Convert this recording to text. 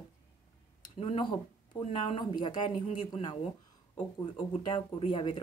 Nu noho pu nao noho mbi kakara nehungi ku na wo okutara koruyavezero.